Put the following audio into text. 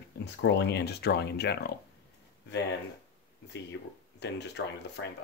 And scrolling and just drawing in general than just drawing to the frame buffer.